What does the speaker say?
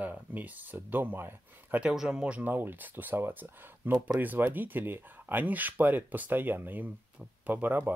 месяца, до мая. Хотя уже можно на улице тусоваться. Но производители, они шпарят постоянно, им по барабану.